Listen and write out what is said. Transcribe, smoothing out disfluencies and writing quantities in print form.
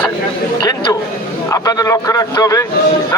কিন্তু আপনাদের লক্ষ্য রাখতে হবে।